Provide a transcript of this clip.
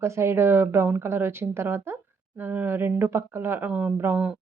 ఒక side brown colour వచ్చిన తర్వాత రెండు పక్కల బ్రౌన్.